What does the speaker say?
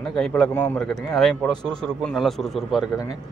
கைப்பழக்கமாகவும் இருக்குதுங்க. அதே போல் சுறுசுறுப்பும் நல்லா சுறுசுறுப்பாக இருக்குதுங்க.